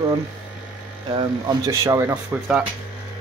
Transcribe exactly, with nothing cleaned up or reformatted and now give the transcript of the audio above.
On. Um, I'm just showing off with that.